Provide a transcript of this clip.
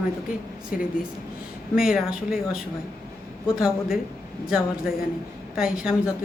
তোকে ছেড়ে দিয়েছে। মেয়েরা আসলেই অসহায়, কোথাও ওদের যাওয়ার জায়গা নেই। তাই স্বামী যত